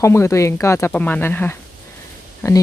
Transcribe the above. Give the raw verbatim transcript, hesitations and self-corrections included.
ข้อมือตัวเองก็จะประมาณนั้นค่ะ อันนี้